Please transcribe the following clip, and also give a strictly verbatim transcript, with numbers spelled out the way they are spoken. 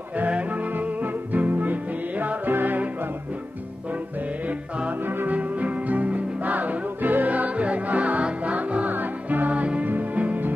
แข็ง ที่เสียแรงพระมกุฎทรงเสกสรร ตั้งลูกเสือเพื่อชาติสามารถไทย